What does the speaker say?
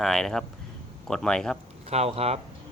หายนะครับ กดใหม่ครับ เข้าครับ